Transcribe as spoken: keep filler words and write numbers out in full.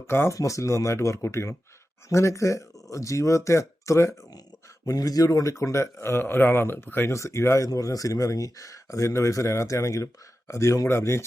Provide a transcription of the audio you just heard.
Calf muscle നന്നായിട്ട് workout ചെയ്യണം. അങ്ങനെയൊക്കെ ജീവിതത്തെ അത്ര മുൻവിധിയോട് കൊണ്ട് കൊണ്ട് ഒരാളാണ്. ഇപ്പോൾ കഴിഞ്ഞ ദിവസം ഇഴ എന്ന് പറഞ്ഞ സിനിമ ഇറങ്ങി. അത് എന്റെ വൈഫ് റെനാത്തയാണെങ്കിലും അദ്ദേഹം കൂടെ അഭിനയിച്ച.